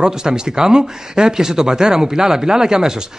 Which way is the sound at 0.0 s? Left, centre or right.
Right.